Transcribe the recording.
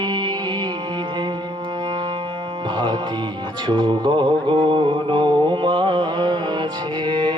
ভাতিছ গগন মাঝে।